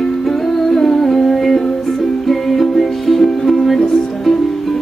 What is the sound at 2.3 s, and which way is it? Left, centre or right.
Music, centre.